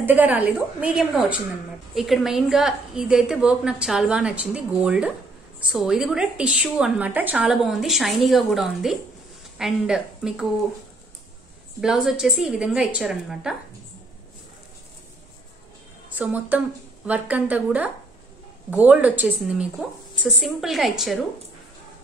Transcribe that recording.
పెద్దగా రాలేదు, మీడియంగా వచ్చింది అనమాట. ఇక్కడ మెయిన్ గా ఇదైతే వర్క్ నాకు చాలా బాగా నచ్చింది, గోల్డ్. సో ఇది కూడా టిష్యూ అనమాట, చాలా బాగుంది, షైనీగా కూడా ఉంది. అండ్ మీకు బ్లౌజ్ వచ్చేసి ఈ విధంగా ఇచ్చారనమాట. సో మొత్తం వర్క్ అంతా కూడా గోల్డ్ వచ్చేసింది మీకు. సో సింపుల్ గా ఇచ్చారు.